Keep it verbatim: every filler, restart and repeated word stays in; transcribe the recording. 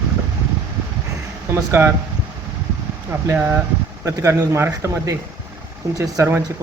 नमस्कार, आपल्या प्रतिकार न्यूज महाराष्ट्रामध्ये तुमचे सर्वांचे.